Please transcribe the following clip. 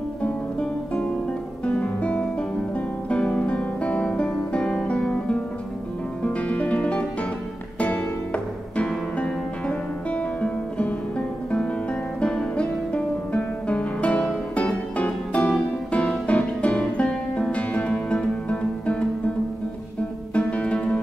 (no speech)